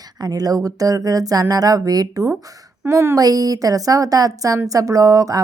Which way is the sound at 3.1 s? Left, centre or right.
Right.